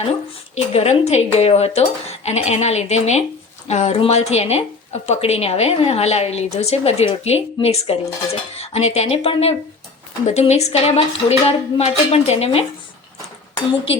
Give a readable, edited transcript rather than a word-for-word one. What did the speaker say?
એ ગરમ થઈ ગયો હતો અને એના લીધે મેં રૂમાલથી એને પકડીને હવે મેં હલાવી લીધું છે, બધી રોટલી મિક્સ કરી લીધી છે. અને તેને પણ મેં બધું મિક્સ કર્યા બાદ થોડી વાર માટે પણ તેને મેં મૂકી.